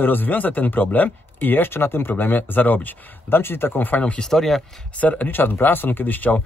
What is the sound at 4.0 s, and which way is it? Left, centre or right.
Speech, centre.